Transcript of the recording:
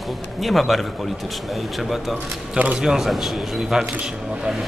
Nie ma barwy politycznej i trzeba to rozwiązać. Jeżeli walczy się o to, aby